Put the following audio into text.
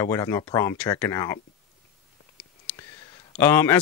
I would have no problem checking out. As